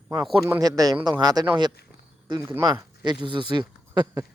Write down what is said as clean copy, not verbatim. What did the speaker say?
มาคนมันเฮ็ดได้มันต้องหาแต่แนวเฮ็ด ตื่นขึ้นมาอย่าอยู่ซื่อๆ